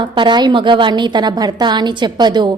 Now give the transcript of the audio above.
పరాయి మగవాణ్ణి తన భర్త అని చెప్పదు.